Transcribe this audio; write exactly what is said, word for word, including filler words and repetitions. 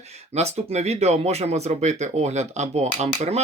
Наступне відео можемо зробити огляд або амперметра.